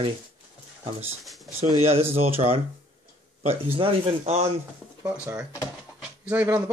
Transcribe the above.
On this. So yeah, this is Ultron, but he's not even on. Oh, sorry, he's not even on the